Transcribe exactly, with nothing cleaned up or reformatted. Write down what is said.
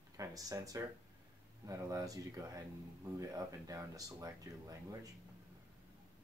kind of sensor, and that allows you to go ahead and move it up and down to select your language.